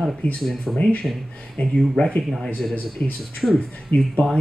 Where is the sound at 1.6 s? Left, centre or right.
Left.